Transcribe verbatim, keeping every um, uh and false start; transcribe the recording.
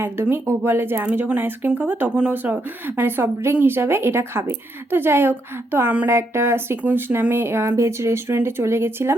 একদমই। ও বলে যে আমি যখন আইসক্রিম খাবো তখন ও মানে সফট ড্রিঙ্ক হিসাবে এটা খাবে। তো যাই হোক, তো আমরা একটা শ্রীকুঞ্জ নামে ভেজ রেস্টুরেন্টে চলে গেছিলাম।